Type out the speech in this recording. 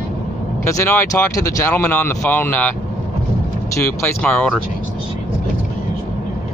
Because, you know, I talked to the gentleman on the phone to place my order. Change the sheets. That's my usual.